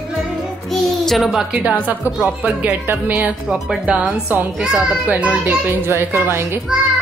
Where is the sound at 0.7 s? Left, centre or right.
Centre.